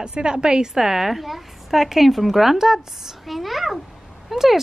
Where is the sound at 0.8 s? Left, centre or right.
Centre.